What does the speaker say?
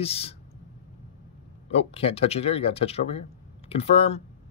Oh, can't touch it here. You got to touch it over here. Confirm.